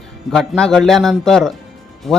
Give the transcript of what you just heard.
घटना घडल्यानंतर.